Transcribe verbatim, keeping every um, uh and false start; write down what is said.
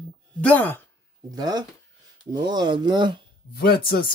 Да. Да? Ну ладно. В Ц.